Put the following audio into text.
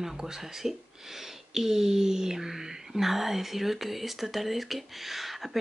Una cosa así. Y nada, deciros que esta tarde es que